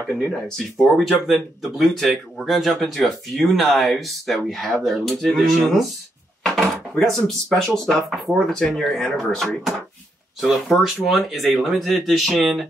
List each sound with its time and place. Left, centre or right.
0.0 s speech: centre
6.5 s drawer open or close: centre
7.2 s speech: centre